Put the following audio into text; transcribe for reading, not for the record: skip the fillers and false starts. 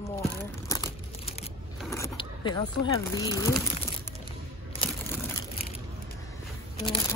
More. They also have these. And they